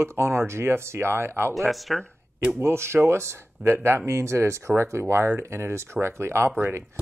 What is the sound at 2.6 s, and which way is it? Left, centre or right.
Speech, right.